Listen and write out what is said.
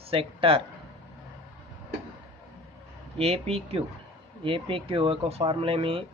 Sector APQ. APQ యొక్క formula ఏమి?